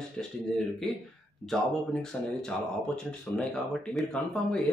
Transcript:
Test ఇంజనీర్కి job openings అనేది చాలా opportunities ఉన్నాయి. కాబట్టి మీరు కన్ఫామ్గా ఏ